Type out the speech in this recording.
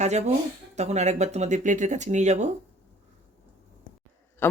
সাজাবো তখন আরেকবার তোমাদের প্লেটের কাছে নিয়ে যাব।